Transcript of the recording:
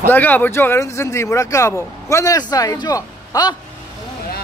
Da capo, Gio, che non ti sentivo, da capo. Quando ne stai, Gio? Ah?